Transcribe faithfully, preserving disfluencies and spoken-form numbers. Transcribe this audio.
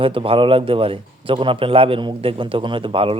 হয়তো ভালো লাগতে পারে, যখন আপনি লাভের মুখ দেখবেন তখন হয়তো ভালো।